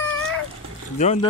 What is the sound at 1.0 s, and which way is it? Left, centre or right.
Speech, centre.